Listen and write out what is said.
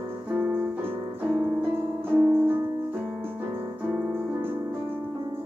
(no speech)